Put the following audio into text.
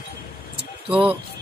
तो।